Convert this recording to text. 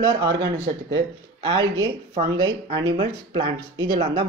ஆர்கானிசத்துக்கு algae, fungi, animals, plants இதெல்லாம் தான்.